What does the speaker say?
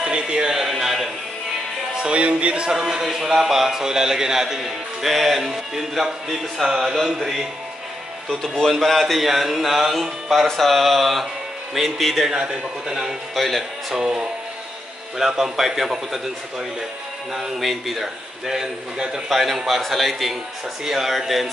Tinitira na rin natin. So yung dito sa room na to is wala pa, so ilalagay natin yun. Then, yung drop dito sa laundry, tutubuan pa natin yan ng para sa main feeder natin papunta ng toilet. So, wala pang pipe yan papunta dun sa toilet ng main feeder. Then, magdadrop tayo ng para sa lighting sa CR, then.